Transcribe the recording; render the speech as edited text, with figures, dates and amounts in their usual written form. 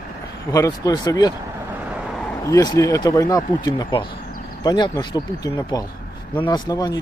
В городской совет, если это война, Путин напал. Понятно, что Путин напал, но на основании